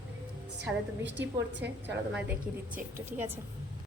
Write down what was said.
ছাদে তো বৃষ্টি পড়ছে, চলো তোমায় দেখিয়ে দিচ্ছি একটু, ঠিক আছে?